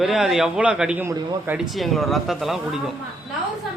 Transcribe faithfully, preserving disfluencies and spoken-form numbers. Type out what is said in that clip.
அது எவ்வளோ கடிக்க முடியுமோ கடிச்சு எங்களோட ரத்தத்தெல்லாம் குடிக்கும்.